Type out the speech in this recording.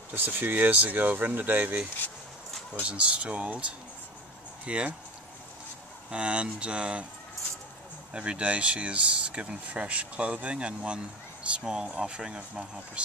Just a few years ago, Vrindadevi was installed here, and every day she is given fresh clothing and one small offering of Mahaprasad.